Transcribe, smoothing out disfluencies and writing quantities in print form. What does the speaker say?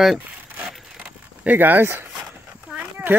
Right. Hey guys.